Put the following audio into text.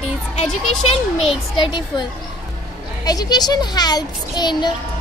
Education makes dutiful. Education helps in.